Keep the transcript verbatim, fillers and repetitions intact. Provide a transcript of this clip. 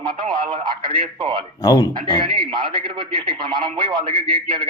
మతం వాళ్ళ అక్కడ చేసుకోవాలి. అవును. అంతేగాని మన దగ్గరకు వచ్చేసి ఇప్పుడు మనం పోయి వాళ్ళ దగ్గర చేయట్లేదు.